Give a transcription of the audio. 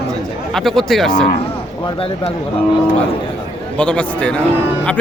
আপনি কোথেকে আসছেন? আমার বাড়ি বালুঘরা। বদলগাছিতে না? আপনি?